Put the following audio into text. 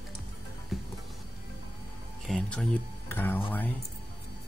แขนก็ยึดราวไว้